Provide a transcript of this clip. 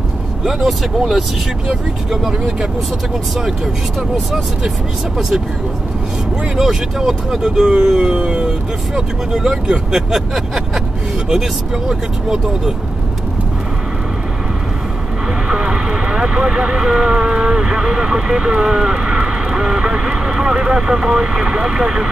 Là, non, c'est bon, là, si j'ai bien vu, tu dois m'arriver avec un bon 155. Juste avant ça, c'était fini, ça passait plus. Hein. Oui, non, j'étais en train de faire du monologue en espérant que tu m'entendes. D'accord, ok. Là, toi, j'arrive à côté de, bah, juste pour arriver à Saint-André-du-Blac, là, je